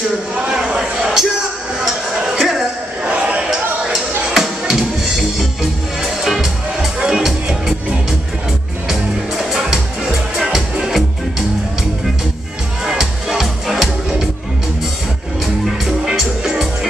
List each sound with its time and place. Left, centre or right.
0.7 s a sound: centre
1.8 s music: centre
3.2 s a sound: right
3.4 s a sound: centre
4.3 s music: centre
6.2 s music: centre
9.4 s music: centre
12.8 s music: centre
15.6 s music: centre